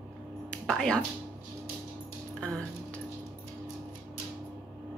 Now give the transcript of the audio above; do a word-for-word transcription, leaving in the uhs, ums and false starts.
But I have, and